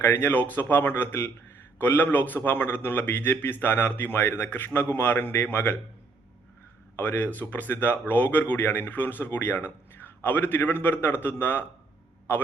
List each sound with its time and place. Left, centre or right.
0.0 s speech: left
6.9 s speech: left